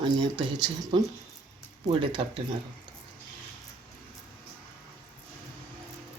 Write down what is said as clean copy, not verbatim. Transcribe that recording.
आणि आता ह्याचे आपण वडे थापटणार आहोत.